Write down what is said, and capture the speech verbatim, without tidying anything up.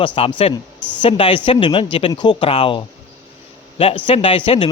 สามเส้น เส้นใดเส้นหนึ่งนั้นจะเป็นคู่ ground และเส้นใดเส้นหนึ่ง